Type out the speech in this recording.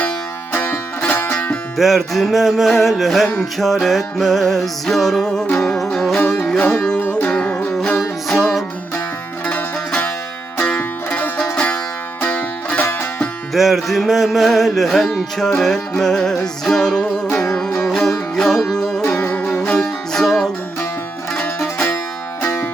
Derdime melhem kar etmez yaroy yaroy zalim. Derdime melhem kar etmez yaroy yaroy zalim.